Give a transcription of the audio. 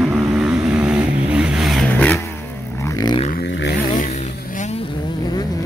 (no speech)